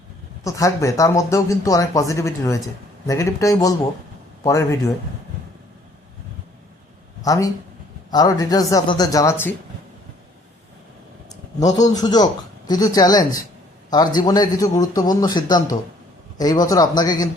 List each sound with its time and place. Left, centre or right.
0.4 s speech: centre
7.2 s speech: centre
11.6 s speech: centre